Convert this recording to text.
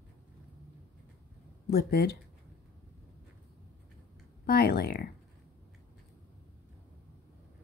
Lipid bilayer.